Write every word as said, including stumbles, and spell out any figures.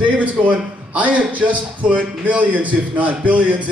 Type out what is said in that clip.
David's going, I have just put millions, if not billions,